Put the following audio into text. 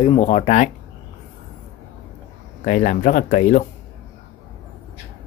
Mùa hoa trái. Cây làm rất là kỹ luôn.